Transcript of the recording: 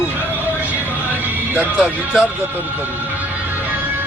त्यांचा विचार जतन करून.